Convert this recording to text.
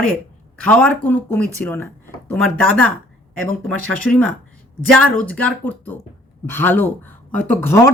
খাওয়ার কোনো কমি ছিল না। তোমার দাদা এবং তোমার শাশুড়ি মা যা রোজগার করতো ভালো, হয়তো ঘর।